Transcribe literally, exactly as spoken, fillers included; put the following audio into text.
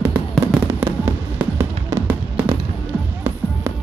(no speech)